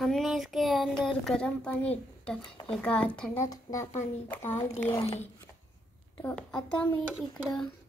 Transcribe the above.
हमने इसके अंदर गरम पानी, ठंडा ठंडा पानी डाल दिया है. तो आता मी इकडं.